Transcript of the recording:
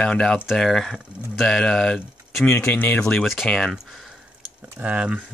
Found out there that communicate natively with CAN.